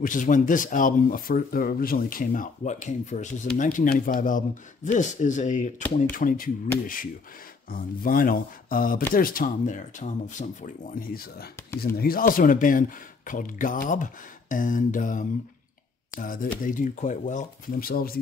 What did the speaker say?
Which is when this album originally came out. What Came First. This is a 1995 album. This is a 2022 reissue on vinyl. But there's Tom there, Tom of Sum 41. He's in there. He's also in a band called Gob, and they do quite well for themselves.